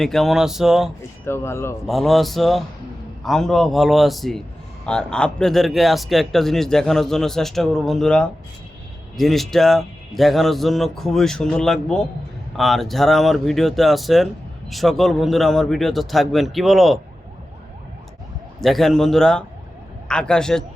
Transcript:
কেমন আছো? এই তো ভালো। ভালো আছো? আমরাও ভালো আছি। আর আপনাদেরকে আজকে একটা জিনিস দেখানোর জন্য চেষ্টা করবো বন্ধুরা। জিনিসটা দেখানোর জন্য খুবই সুন্দর লাগবো। আর যারা আমার ভিডিওতে আছেন সকল বন্ধুরা আমার ভিডিওতে থাকবেন, কি বলো? দেখেন বন্ধুরা, আকাশে।